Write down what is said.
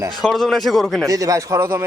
সরজমিনে এসে গরু কিনেন। জি জি ভাই, সরজমিনে।